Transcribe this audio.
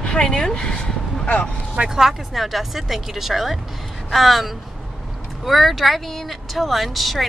High noon. Oh, my clock is now dusted. Thank you to Charlotte. We're driving to lunch right